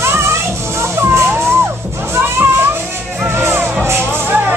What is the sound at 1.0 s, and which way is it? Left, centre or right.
Music, right.